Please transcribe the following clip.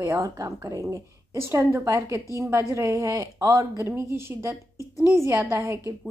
और काम करेंगे। इस टाइम दोपहर के 3 बज रहे हैं और गर्मी की शिद्दत इतनी ज़्यादा है कि।